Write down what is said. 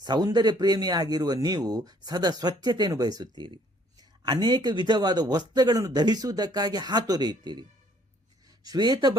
ಸೌಂದರ್ಯ ಪ್ರೇಮಿಯಾಗಿರುವ ನೀವು ಸದಾ ಸ್ವಚ್ಛತೆಯನ್ನು ಬಯಸುತ್ತೀರಿ. ಅನೇಕ ವಿಧವಾದ ವಸ್ತ್ರಗಳನ್ನು ಧರಿಸುವುದಕ್ಕಾಗಿ ಹಾತೊರೆಯುತ್ತೀರಿ. ಶ್ವೇತ.